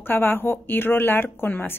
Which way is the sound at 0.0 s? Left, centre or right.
Left.